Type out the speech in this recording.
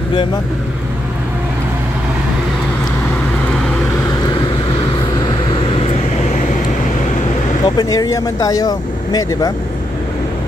Problema. Open area man tayo, me, di ba?